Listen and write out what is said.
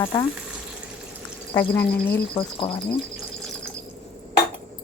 తర్వాత తగినన్ని నీళ్ళు పోసుకోవాలి.